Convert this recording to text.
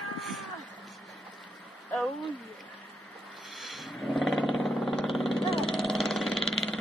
Oh yeah.